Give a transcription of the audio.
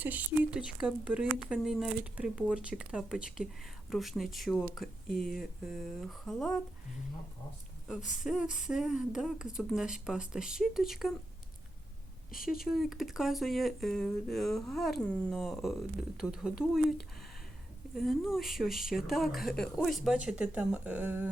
Щіточка, бритвений навіть приборчик, тапочки, рушничок і халат. Зубна паста. Все, так, зубна паста, щіточка. Ще чоловік підказує, гарно тут годують. Ну, що ще? Так, ось бачите, там.